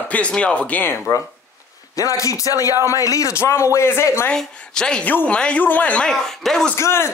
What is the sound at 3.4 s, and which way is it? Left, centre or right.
Speech, left.